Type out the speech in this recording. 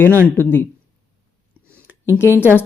అని అంటుంది. ఇంకేం చేస్తా?